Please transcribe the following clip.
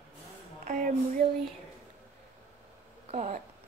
I am really got.